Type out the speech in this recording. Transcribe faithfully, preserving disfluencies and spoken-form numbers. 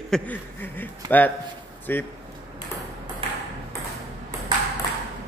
แปดสิบ